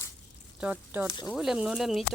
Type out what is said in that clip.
จอดจอดโอ้ยเล่มนู้นเล่มนี้